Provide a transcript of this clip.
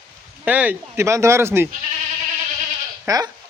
এই, তুই বানতে পারস নি? হ্যাঁ?